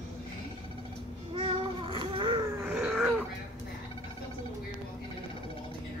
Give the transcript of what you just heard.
Okay. Right off the bat, I felt a little weird walking into that wall being